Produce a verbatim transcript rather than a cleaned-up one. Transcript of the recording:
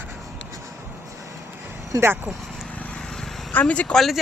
দেখো, আমি যে কলেজে।